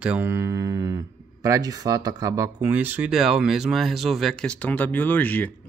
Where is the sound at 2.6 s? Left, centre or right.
Right.